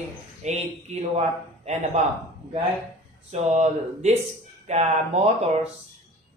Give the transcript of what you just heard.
8 kilowatt and above. Okay, so this motors.